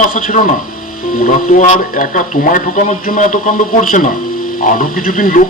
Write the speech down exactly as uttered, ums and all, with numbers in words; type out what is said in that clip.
আশা ছিল না। ওরা তো আর একা তোমায় ঠকানোর জন্য এত কাণ্ড করছে না, আরো কিছুদিন লোক।